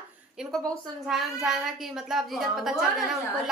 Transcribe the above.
इनको बहुत समझाया उमझाया है कि मतलब अब जीजा पता चल गया ना उनको।